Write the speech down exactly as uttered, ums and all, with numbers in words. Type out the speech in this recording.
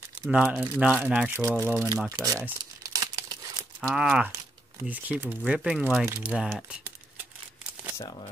Not, not an actual Alolan Muk though, guys. Ah, these keep ripping like that. So.